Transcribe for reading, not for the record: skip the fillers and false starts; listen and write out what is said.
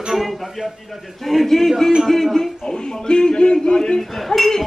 Gel gel gel gel gel. Gel gel gel gel. Hadi.